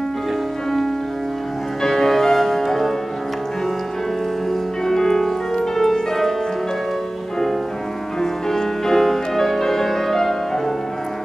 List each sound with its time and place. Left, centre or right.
1.8 s music: centre
4.8 s music: centre
8.2 s music: centre